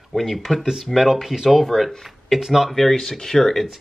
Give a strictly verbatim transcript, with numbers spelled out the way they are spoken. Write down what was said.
When you put this metal piece over it, it's not very secure. It's